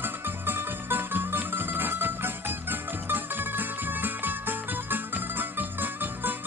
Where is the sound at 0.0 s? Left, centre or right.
Right.